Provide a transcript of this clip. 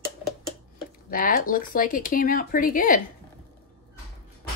That looks like it came out pretty good.